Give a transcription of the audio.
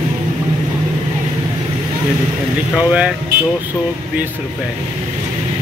ये देखें लिखा हुआ है 220 रुपये।